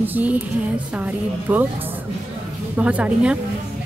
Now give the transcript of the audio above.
ये हैं सारी बुक्स, बहुत सारी हैं।